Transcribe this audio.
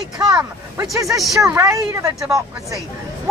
Become, which is a charade of a democracy.